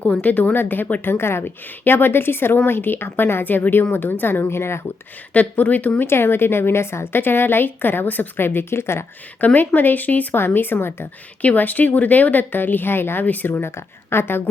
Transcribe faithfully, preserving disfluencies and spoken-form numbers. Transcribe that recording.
कोणते दोन अध्याय पठण करावे याबद्दलची सर्व माहिती आपण आज या व्हिडिओमधून जाणून घेणार आहोत. तत्पूर्वी तुम्ही चॅनलमध्ये नवीन असाल तर चॅनल लाईक करा व सबस्क्राईब देखील करा. कमेंटमध्ये श्री स्वामी समर्थ किंवा श्री गुरुदेव दत्त लिहायला विसरू नका. आता.